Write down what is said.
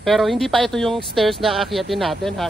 Pero hindi pa ito yung stairs na aakyatin natin ha.